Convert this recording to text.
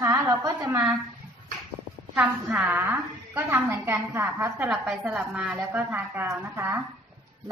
เราก็จะมา ทำขาก็ทำเหมือนกันค่ะพับสลับไปสลับมาแล้วก็ทากาวนะคะ